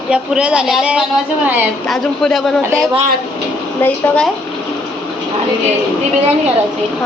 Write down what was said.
या पुऱ्या झालेल्या आहेत. बनवायचे पण आहेत. अजून पुऱ्या बनवत आहेत. भात. नाही तर काय? आणि ती बिर्याणी करायची.